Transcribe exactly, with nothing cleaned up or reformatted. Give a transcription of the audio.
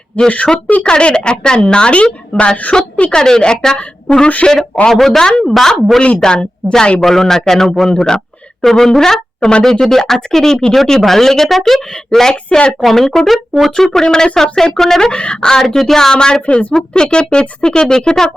যে সত্যিকারের একটা নারী বা সত্যিকারের একটা পুরুষের অবদান বা বলিদান, যাই বলো না কেন বন্ধুরা। তো বন্ধুরা, তোমাদের যদি আজকের এই ভিডিওটি ভালো লেগে থাকে, like, share, comment করবে, প্রচুর পরিমাণে সাবস্ক্রাইব করে নেবে। আর যদি আমার ফেসবুক থেকে পেজ থেকে দেখে থাকো।